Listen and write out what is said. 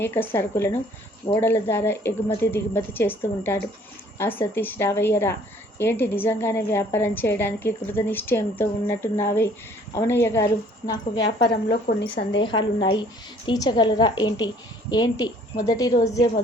అనేక సరుకులను ఓడల ద్వారా ఎగుమతి దిగుమతి చేస్తూ ఉంటాడు. ఆ సతీష్, రావయ్యరా, ఏంటి నిజంగానే వ్యాపారం చేయడానికి కృతనిశ్చయంతో ఉన్నట్టున్నావే? అవునయ్య గారు, నాకు వ్యాపారంలో కొన్ని సందేహాలున్నాయి, తీర్చగలరా ఏంటి? ఏంటి మొదటి రోజే?